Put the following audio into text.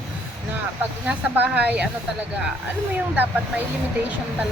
Na pag nasa bahay, ano talaga, alam mo yung dapat may limitation talaga.